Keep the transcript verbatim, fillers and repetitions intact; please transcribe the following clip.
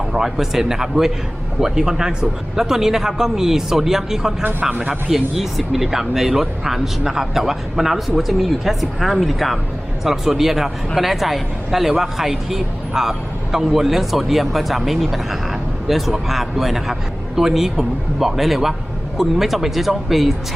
สองร้อยเปอร์เซ็นต์นะครับด้วยขวดที่ค่อนข้างสูง แล้วตัวนี้นะครับก็มีโซเดียมที่ค่อนข้างต่ำนะครับเพียง ยี่สิบ มิลลิกรัมในรส punch นะครับแต่ว่ามะนาวรู้สึกว่าจะมีอยู่แค่ สิบห้า มิลลิกรัมสำหรับโซเดียมนะครับก็แน่ใจได้เลยว่าใครที่อ่ากังวลเรื่องโซเดียมก็จะไม่มีปัญหาเรื่องสุขภาพด้วยนะครับ ตัวนี้ผมบอกได้เลยว่า คุณไม่จำเป็นที่จะต้องไปแ